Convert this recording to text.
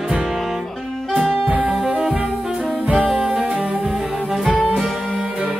On y va.